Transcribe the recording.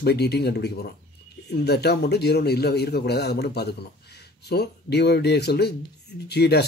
By டிடின்னு கண்டுபிடிக்க போகிறோம். இந்த டேர்ம் மட்டும் ஜீரோன்னு இல்லை, இருக்கக்கூடாது. அதை மட்டும் பார்த்துக்கணும். So dy dx G dash.